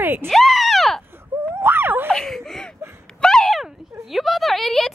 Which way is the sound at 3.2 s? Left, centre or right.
Centre.